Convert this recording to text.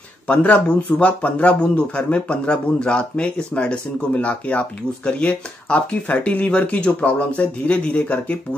15 बूंद सुबह, 15 बूंद दोपहर में, 15 बूंद रात में इस मेडिसिन को मिला के आप यूज करिए। आपकी फैटी लीवर की जो प्रॉब्लम्स है धीरे धीरे करके पूरी।